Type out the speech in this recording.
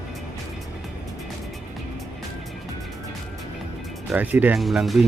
สายสีแดงกำลังวิ่ง